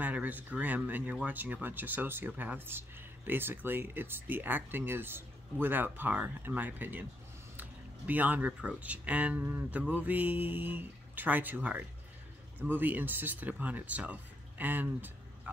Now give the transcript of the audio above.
Matter is grim and you're watching a bunch of sociopaths, basically, the acting is without par, in my opinion, beyond reproach. And the movie tried too hard. The movie insisted upon itself. And